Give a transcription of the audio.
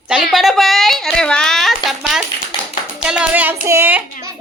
તાલી પાડો ભાઈ. અરે વાહ, શાબાશ. ચલો, હવે આવશે.